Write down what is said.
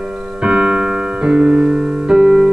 (no speech)